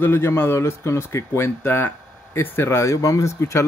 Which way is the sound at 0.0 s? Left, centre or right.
Left.